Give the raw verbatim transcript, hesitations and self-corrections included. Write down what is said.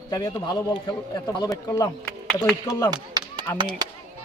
যে আমি এত ভালো বল খেল, এত ভালো ব্যাট করলাম, এত হিট করলাম, আমি।